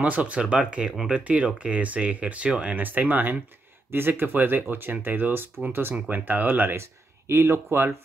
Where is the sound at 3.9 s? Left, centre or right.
Right.